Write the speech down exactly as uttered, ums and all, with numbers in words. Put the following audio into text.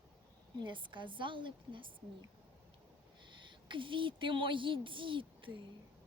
Не сказали б на сміх. Квіти мої діти.